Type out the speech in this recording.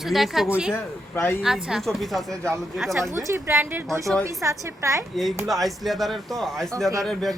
দেখাচ্ছি। প্রায় 200 পিস আছে, যেটা লাগবে। গুচি ব্র্যান্ডের 200 পিস আছে প্রায়। এইগুলো আইস লেদারের, তো আইস লেদারের ব্যাগ।